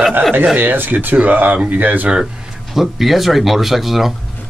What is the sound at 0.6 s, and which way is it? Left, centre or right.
Speech, right.